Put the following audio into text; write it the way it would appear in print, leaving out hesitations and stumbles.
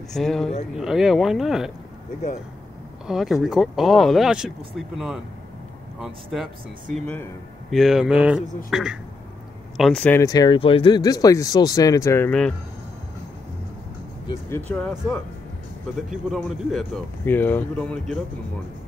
Hell, oh yeah, why not? They got. Oh, I can record. Oh, that should. People sleeping on steps and cement. And yeah, man. Unsanitary place. This place is so sanitary, man. Just get your ass up. But the people don't want to do that though. Yeah. People don't want to get up in the morning.